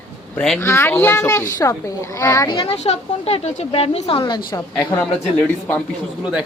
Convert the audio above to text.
Brand আরিয়ানের শপে। আরিয়ানের শপ কোনটা? এটা হচ্ছে brand online shop. এখন আমরা যে লেডিস পাম্পি শুজগুলো।